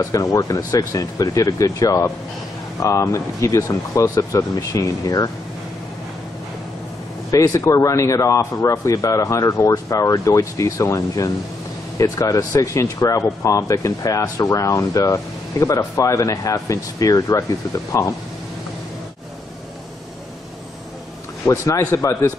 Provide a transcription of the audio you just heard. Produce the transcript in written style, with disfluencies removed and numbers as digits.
It's going to work in a 6-inch, but it did a good job. I'm going to give you some close-ups of the machine here. Basically, we're running it off of roughly about 100 horsepower Deutz diesel engine. It's got a 6-inch gravel pump that can pass around, I think about a 5.5-inch sphere directly through the pump. What's nice about this